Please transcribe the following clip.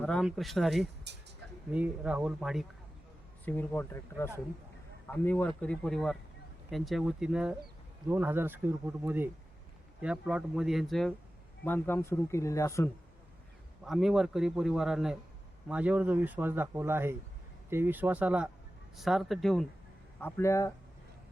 रामकृष्ण हरी. मी Rahul Mahadik, civil contractor असून आम्ही वारकरी परिवार यांच्या वतीनं 2000 स्क्वेअर फूटमध्ये या प्लॉटमध्ये यांचं बांधकाम सुरू केलेले असून आम्ही वारकरी परिवाराने माझ्यावर जो विश्वास दाखवला आहे, ते विश्वासाला सार्थ ठेवून आपल्या.